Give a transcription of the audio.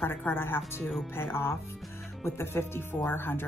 Credit card I have to pay off with the $5,400.